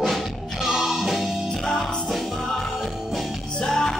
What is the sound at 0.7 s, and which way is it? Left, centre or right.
Music, centre.